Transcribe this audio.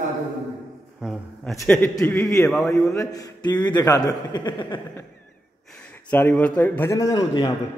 हाँ अच्छा, टीवी भी है, बाबा जी बोल रहे टीवी दिखा दो। सारी व्यवस्था, भजन वजन होते हैं यहाँ पे।